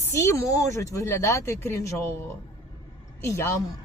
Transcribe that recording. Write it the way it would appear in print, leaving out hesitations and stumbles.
Всі можуть виглядати крінжово. І я.